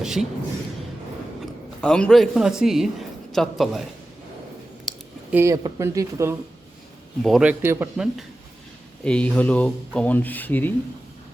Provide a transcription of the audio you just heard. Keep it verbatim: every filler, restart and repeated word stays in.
আসি। আমরা এখন আছি চারতলায়। এই অ্যাপার্টমেন্টটি টোটাল বড় একটি অ্যাপার্টমেন্ট। এই হলো কমন সিঁড়ি।